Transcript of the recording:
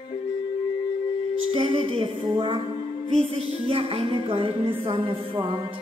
Stelle dir vor, wie sich hier eine goldene Sonne formt.